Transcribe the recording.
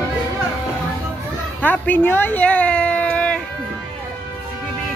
Happy New Year!